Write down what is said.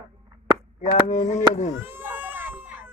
Ya meni hiya din.